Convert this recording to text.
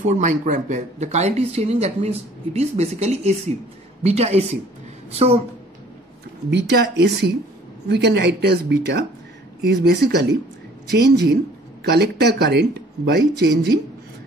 Microampere. The current is changing, that means it is basically AC, beta AC. So beta AC, we can write as beta is basically change in collector current by change in